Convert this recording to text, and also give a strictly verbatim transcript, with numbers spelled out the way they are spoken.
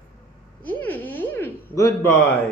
Mm. Good boy.